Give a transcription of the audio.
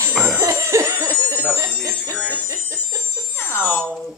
Enough of the music, Grammy. Ow.